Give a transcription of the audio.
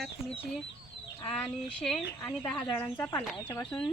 मिरची आणि शेंग आणि 10 झाडांचा पाला याच्यापासून.